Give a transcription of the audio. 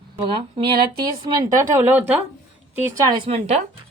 बघा, मी याला 30 मिनटं ठेवलं होतं, 30-40 मिनटं.